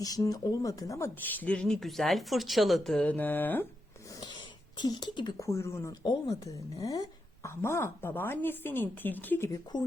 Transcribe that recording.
Dişinin olmadığını ama dişlerini güzel fırçaladığını, tilki gibi kuyruğunun olmadığını ama babaannesinin tilki gibi